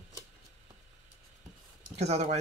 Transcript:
Because otherwise